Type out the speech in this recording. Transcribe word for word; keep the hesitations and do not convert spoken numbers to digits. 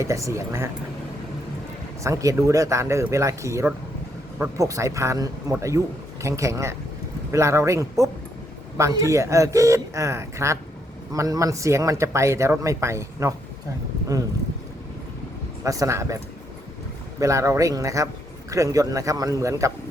แต่เสียงนะฮะ สังเกตดูเด้อตาลเด้อเวลาขี่รถ รถพวกสายพานหมดอายุแข็งๆอ่ะ เวลาเราเร่งปุ๊บ บางทีอ่ะเออกรีดอ่าคลัตช์มันมันเสียงมันจะไปแต่รถไม่ไปเนาะ ใช่ อืม ลักษณะแบบ เวลาเราเร่งนะครับ เครื่องยนต์นะครับ มันเหมือนกับ